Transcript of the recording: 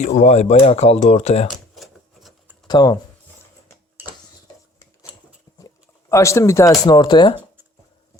Vay, bayağı kaldı ortaya. Tamam. Açtım bir tanesini ortaya.